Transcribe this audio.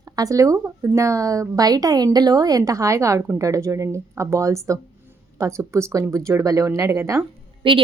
అసలు నా బయట ఎండలో ఎంత హాయిగా ఆడుకుంటాడో చూడండి ఆ బాల్స్తో. పసుపు పూసుకొని బుజ్జోడు భలే ఉన్నాడు కదా. వీడియో.